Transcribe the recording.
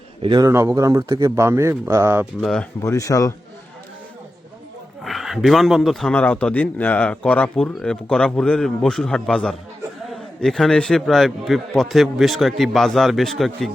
এটা হলো নবগ্রাম রোড থেকে বামে বরিশাল বিমানবন্দর থানার আওতাধীন কড়াপুরের বসুরহাট বাজার। এখানে এসে প্রায় পথে বেশ কয়েকটি বাজার, বেশ কয়েকটি